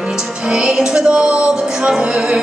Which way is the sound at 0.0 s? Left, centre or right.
Centre.